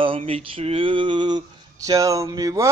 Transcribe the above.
Me true, tell me.